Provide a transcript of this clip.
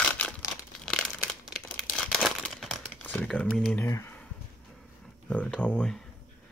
So we got a mini in here. Another tall boy.